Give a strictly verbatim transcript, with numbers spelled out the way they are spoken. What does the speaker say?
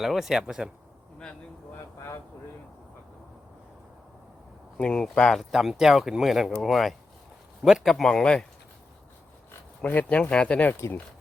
แล้วก็แซ่บว่าซั่น แม่นึงว่าปลาผู้ใด หนึ่งปลาตำแจ้วขึ้นมือนั่นก็ห้วย เบิดกับหม่องเลย บ่เฮ็ดหยังหาแต่แนวกิน